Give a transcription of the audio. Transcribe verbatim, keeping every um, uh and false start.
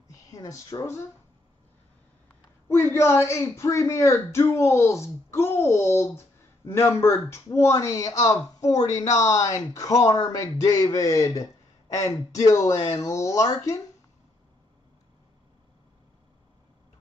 Hinostroza. We've got a Premier Duels Gold, number twenty of forty-nine, Connor McDavid and Dylan Larkin.